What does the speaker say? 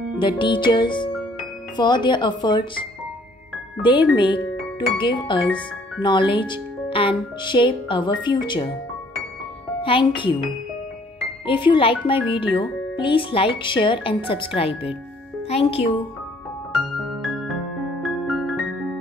The teachers for their efforts they make to give us knowledge and shape our future. Thank you. If you like my video, please like, share and subscribe it. Thank you.